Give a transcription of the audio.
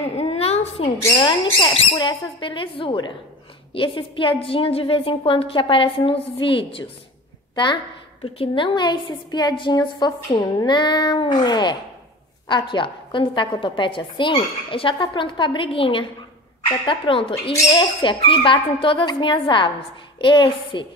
Não se engane por essas belezuras. E esses piadinhos de vez em quando que aparecem nos vídeos, tá? Porque não é esses piadinhos fofinhos, não é. Aqui, ó, quando tá com o topete assim, já tá pronto pra briguinha. Já tá pronto. E esse aqui bate em todas as minhas árvores. Esse.